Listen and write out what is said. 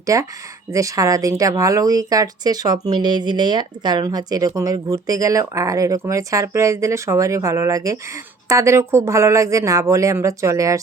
যে সারাদিনটা ভালোই কাটছে সব মিলিয়ে ঝিলিয়ে। কারণ হচ্ছে এরকমের ঘুরতে গেলে আর এরকমের সারপ্রাইজ দিলে সবারই ভালো লাগে, তাদেরও খুব ভালো লাগছে। না বলে আমরা চলে আসছি।